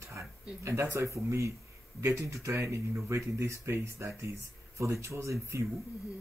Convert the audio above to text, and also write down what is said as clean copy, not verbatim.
Turn. And that's why for me, getting to try and innovate in this space that is for the chosen few.